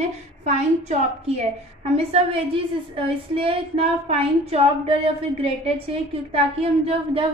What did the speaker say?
Fine chop किया है। हमें सब वेजीज इसलिए इतना फाइन चॉप्ड या फिर ग्रेटेड चाहिए क्योंकि ताकि हम जब